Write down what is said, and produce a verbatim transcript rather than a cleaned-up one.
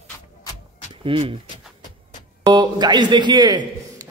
हम्म तो गाइस देखिए।